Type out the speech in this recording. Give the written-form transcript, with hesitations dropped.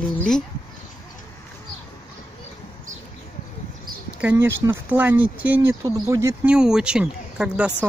Лили. Конечно, в плане тени тут будет не очень, когда солнце.